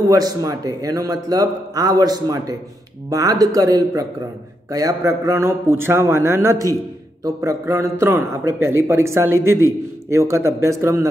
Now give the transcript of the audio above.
વર્ષ માટે, એનો મતલબ આ વર્ષ માટે બાદ કરેલ પ્રકરણ, કયા પ્રકરણો પૂછાવાના નથી? તો પ્રકરણ 3 આપણે પહેલી પરીક્ષા લીધી હતી એ વખત અભ્યાસક્રમ.